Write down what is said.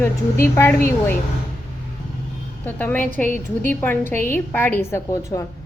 જો જુદી પાડવી હોય તો તમે છે એ જુદી પણ છે એ પાડી શકો છો.